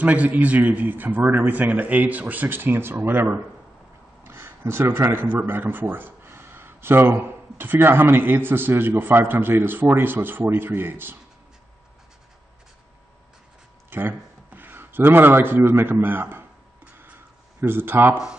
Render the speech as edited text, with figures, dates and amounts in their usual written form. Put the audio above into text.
It makes it easier if you convert everything into eighths or sixteenths or whatever, instead of trying to convert back and forth. So to figure out how many eighths this is, you go 5 times 8 is 40, so it's 43 eighths. Okay? So then what I like to do is make a map. Here's the top.